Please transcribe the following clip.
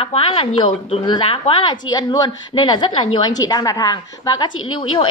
Quá là nhiều, giá quá là tri ân luôn, nên là rất là nhiều anh chị đang đặt hàng. Và các chị lưu ý hộ.